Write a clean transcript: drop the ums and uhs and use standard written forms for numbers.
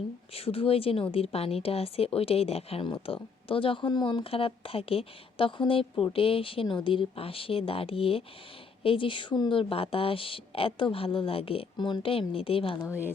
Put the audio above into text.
শুধু ওই যে নদীর পানিটা আছে ওইটাই দেখার মতো। তো যখন মন খারাপ থাকে তখন এই পোর্টে এসে নদীর পাশে দাঁড়িয়ে এই যে সুন্দর বাতাস, এত ভালো লাগে, মনটা এমনিতেই ভালো হয়ে।